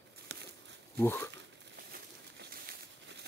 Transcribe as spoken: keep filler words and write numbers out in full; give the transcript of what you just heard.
Ух.